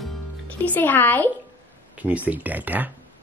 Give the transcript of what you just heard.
Can you say hi? Can you say dada?